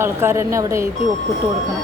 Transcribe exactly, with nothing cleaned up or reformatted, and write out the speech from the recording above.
ആൾക്കാർ തന്നെ അവിടെ എഴുതി ഒപ്പിട്ട് കൊടുക്കണം.